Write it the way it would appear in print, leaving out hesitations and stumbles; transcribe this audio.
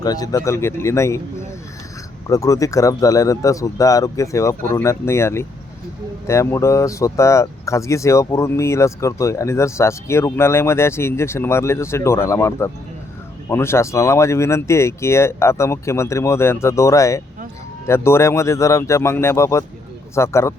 सरकारची दखल घेतली नाही. प्रकृती खराब झाल्यानंतर सुद्धा आरोग्यसेवा पुरवण्यात नाही आली. त्यामुळं स्वतः खाजगी सेवा पुरवून मी इलाज करतो आहे आणि जर शासकीय रुग्णालयामध्ये असे इंजेक्शन मारले जसे ढोराला मारतात. म्हणून शासनाला माझी विनंती आहे की आता मुख्यमंत्री महोदयांचा दौरा आहे, त्या दौऱ्यामध्ये जर आमच्या मागण्याबाबत सकारात्मक.